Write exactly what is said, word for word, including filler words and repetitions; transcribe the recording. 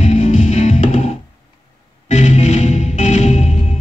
(no speech)